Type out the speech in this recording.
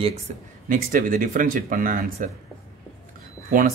X. Next step, இதை differentiate பண்ண answer. போன.